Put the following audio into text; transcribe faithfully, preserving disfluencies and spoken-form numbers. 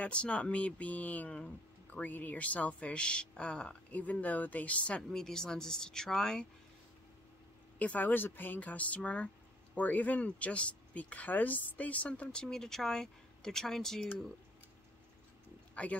That's not me being greedy or selfish, uh, even though they sent me these lenses to try. If I was a paying customer, or even just because they sent them to me to try, they're trying to, I guess,